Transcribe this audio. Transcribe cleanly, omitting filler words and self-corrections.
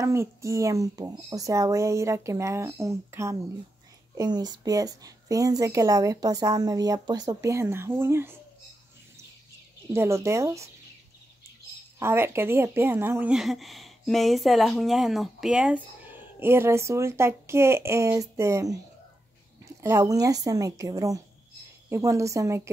Mi tiempo, o sea, voy a ir a que me hagan un cambio en mis pies. Fíjense que la vez pasada me había puesto pies en las uñas de los dedos. A ver, ¿qué dije? Pies en las uñas. Me hice las uñas en los pies y resulta que la uña se me quebró. Y cuando se me